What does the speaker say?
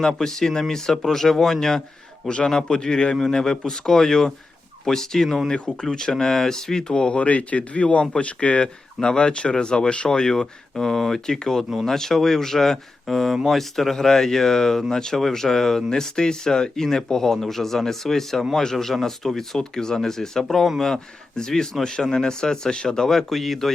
На постійне місце проживання, вже на подвір'я не випускаю. Постійно в них включене світло, горить дві лампочки, на вечір залишаю тільки одну. Почали вже майстер Грей, почали вже нестися і непогано вже занеслися, майже вже на 100% занеслися. Брама, звісно, ще не несеться, ще далеко їй до.